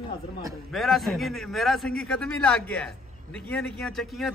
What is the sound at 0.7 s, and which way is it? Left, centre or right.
A man's voice, centre.